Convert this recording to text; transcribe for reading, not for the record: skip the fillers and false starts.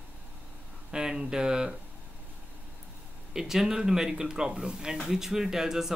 And a general numerical problem, and which will tells us